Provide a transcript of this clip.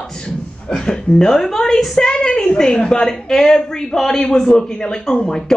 Nobody said anything, but everybody was looking. They're like, oh my God.